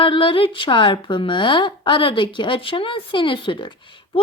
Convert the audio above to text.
Çarpımı aradaki açının sinüsüdür.